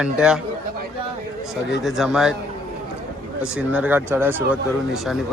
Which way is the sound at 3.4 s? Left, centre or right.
Centre.